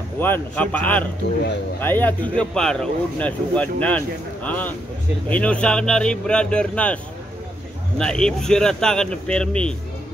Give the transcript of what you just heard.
Kowan, kapaar. Kaya kigapaar, od na so Kadnan. Ha? Ino sakn ari Brother Nas, na ipsirat akn pirmi.